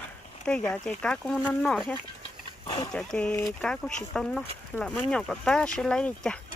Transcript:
Tê giờ chị cá cũng nó nọ ha. Tê giờ chị cá cũng chỉ tao nó là mới nhỏ có ta sẽ lấy đi chả.